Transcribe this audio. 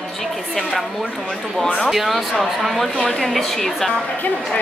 Che sembra molto molto buono. Io non so, sono molto molto indecisa. Perché non